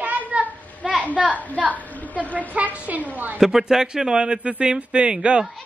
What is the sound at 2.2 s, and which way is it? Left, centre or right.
Speech, right.